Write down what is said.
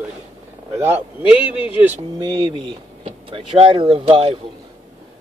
But that maybe, just maybe, if I try to revive them,